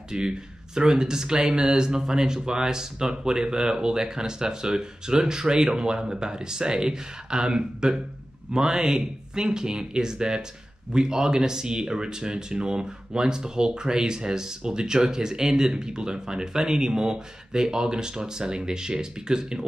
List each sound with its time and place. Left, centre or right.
0.1 s speech: right